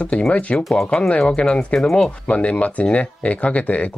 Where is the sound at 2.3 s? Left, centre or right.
Left.